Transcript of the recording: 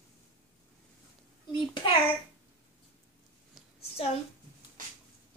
Repair some.